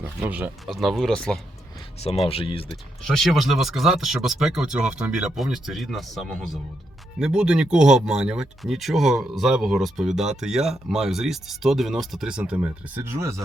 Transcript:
Ну, вже одна виросла, сама вже їздить. Що ще важливо сказати, що безпека у цього автомобіля повністю рідна з самого заводу. Не буду нікого обманювати, нічого зайвого розповідати. Я маю зріст 193 см. Сиджу я.